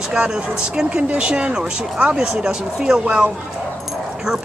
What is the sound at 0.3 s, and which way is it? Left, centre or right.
Speech, centre.